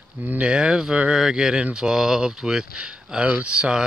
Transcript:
Never get involved with outside.